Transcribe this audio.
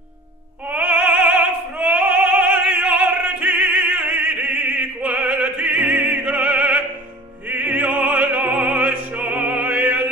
Ah, fra gli artigli di quel tigre io lasciai.